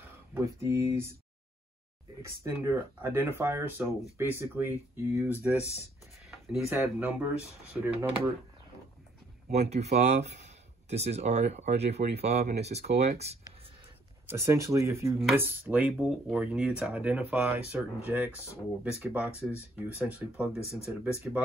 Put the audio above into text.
With these extender identifiers. So basically you use this, and these have numbers, so they're numbered 1 through 5. This is RJ45 and this is coax. Essentially, if you mislabel or you needed to identify certain jacks or biscuit boxes, you essentially plug this into the biscuit box.